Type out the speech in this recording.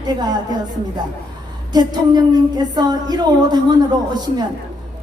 때가 되었습니다. 대통령님께서 1호 당원으로 오시면